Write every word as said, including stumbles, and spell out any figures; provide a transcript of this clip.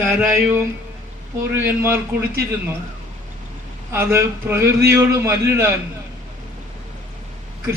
ചാരായവും പൂർവികന്മാർ കുടിച്ചിരുന്നു. അത് പ്രകൃതിയോട് മല്ലിടാൻ.